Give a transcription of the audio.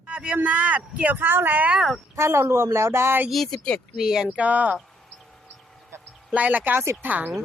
พี่อำนาจเกี่ยวข้าวแล้ว ถ้าเรารวมแล้วได้ 27 เกวียนก็ ไร่ละ 90 ถัง